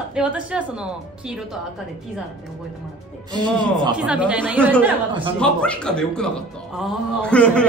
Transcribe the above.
で、私はその黄色と赤でピザって覚えてもらって、ピザみたいな色やったら私。パプリカでよくなかった？ああ、面白い。